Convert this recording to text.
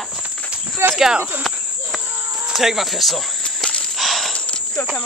Let's go. Take my pistol. Let's go, come.